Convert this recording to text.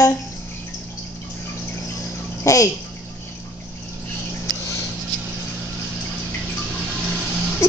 Hey.